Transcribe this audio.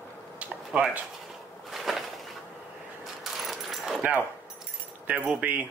Right. Now, there will be